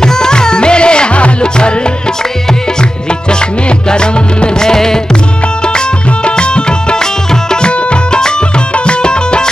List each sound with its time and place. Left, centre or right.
0.0 s music: left
3.3 s music: left
6.2 s music: left